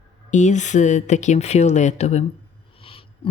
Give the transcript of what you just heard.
із таким фіолетовим.